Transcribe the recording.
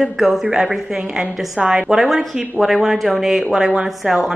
Go through everything and decide what I want to keep, what I want to donate, what I want to sell on